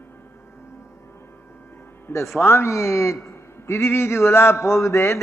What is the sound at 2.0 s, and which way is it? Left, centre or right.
A man's voice, left.